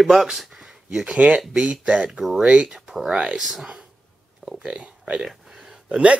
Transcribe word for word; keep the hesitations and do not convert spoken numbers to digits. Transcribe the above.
Bucks. You can't beat that great price. Okay, right there. The next.